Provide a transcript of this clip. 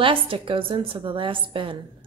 Plastic goes into the last bin.